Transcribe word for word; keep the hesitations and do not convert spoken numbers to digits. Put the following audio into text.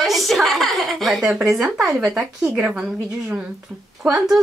Vai até apresentar, ele vai estar aqui gravando um vídeo junto. Quantos